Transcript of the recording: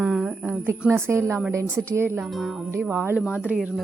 திக்னஸே இல்லாமல், டென்சிட்டியே இல்லாமல் அப்படியே வால் மாதிரி இருந்தது.